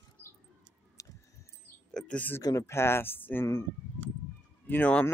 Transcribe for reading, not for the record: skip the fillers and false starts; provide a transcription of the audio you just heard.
That this is going to pass. And, you know, I'm